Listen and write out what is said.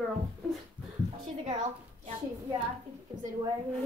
Girl. She's a girl. Yep. Yeah, I think it gives it away.